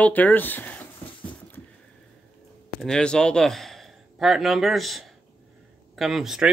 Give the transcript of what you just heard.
Filters. And there's all the part numbers. Come straight.